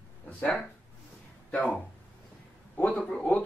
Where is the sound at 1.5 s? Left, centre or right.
Centre.